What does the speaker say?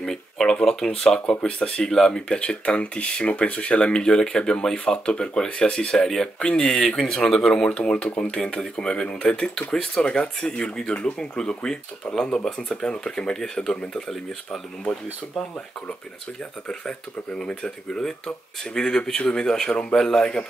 Ho lavorato un sacco a questa sigla, mi piace tantissimo, penso sia la migliore che abbia mai fatto per qualsiasi serie. Quindi sono davvero molto molto contenta di come è venuta. E detto questo, ragazzi, io il video lo concludo qui. Sto parlando abbastanza piano perché Maria si è addormentata alle mie spalle, non voglio disturbarla. Eccolo, appena svegliata, perfetto, proprio nel momento in cui l'ho detto. Se il video vi è piaciuto vi invito a lasciare un bel like.